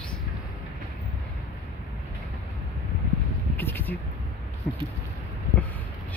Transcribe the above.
Kitty kitty.